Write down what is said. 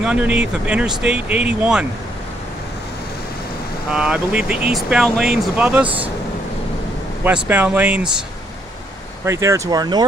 Underneath of Interstate 81. I believe the eastbound lanes above us, westbound lanes right there to our north.